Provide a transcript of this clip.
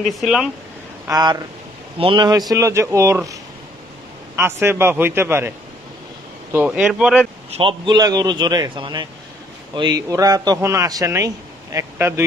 দিছিলাম, আর মনে হয়েছিল যে ওর আছে বা হইতে পারে। তো এরপরে সবগুলা গরু জোরে গেছে, মানে ওই ওরা তখন আসে নাই, একটা।